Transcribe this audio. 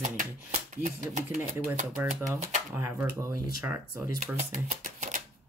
Energy. You can be connected with a Virgo or have Virgo in your chart. So this person.